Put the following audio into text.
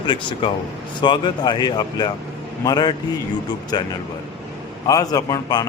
प्रेक्षकाहो, स्वागत आहे आपल्या मराठी यूट्यूब चॅनलवर. आज आपण पाहणार.